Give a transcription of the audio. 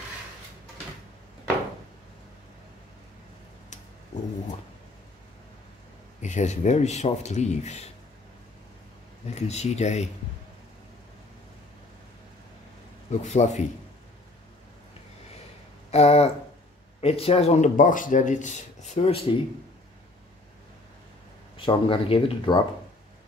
Ooh. It has very soft leaves. You can see they look fluffy. It says on the box that it's thirsty, so I'm gonna give it a drop.